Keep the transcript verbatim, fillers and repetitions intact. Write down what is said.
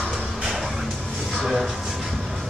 It's uh,